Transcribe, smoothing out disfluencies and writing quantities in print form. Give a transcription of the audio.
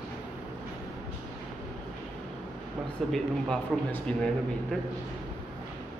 Master bedroom bathroom has been renovated.